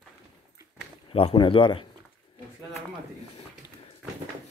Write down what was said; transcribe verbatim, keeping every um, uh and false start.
La Hunedoara? O fi al armatei.